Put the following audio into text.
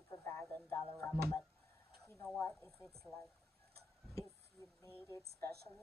Bag on Dollarama, but you know what? If it's like, if you made it specially.